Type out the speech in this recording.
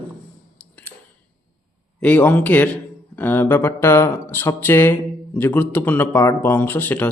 এই অঙ্কের ব্যাপারটা সবচেয়ে যে গুরুত্বপূর্ণ পার্ট বা অংশ সেটা।